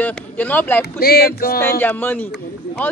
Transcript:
You're not like pushing them to spend their money. All.